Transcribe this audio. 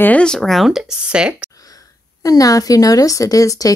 Is round 6. And now if you notice, it is taking